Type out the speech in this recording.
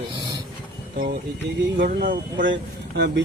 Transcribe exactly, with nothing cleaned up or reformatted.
তো এই- এই- এই ঘটনার পরে আহ,